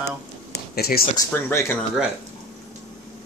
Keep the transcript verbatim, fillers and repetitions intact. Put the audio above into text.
It tastes like spring break and regret.